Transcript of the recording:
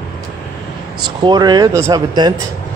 This quarter here does have a dent.